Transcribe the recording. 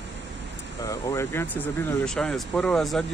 Ova agencija za mirno rešavanje sporova zadnji.